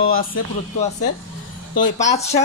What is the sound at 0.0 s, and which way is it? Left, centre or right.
Speech, left.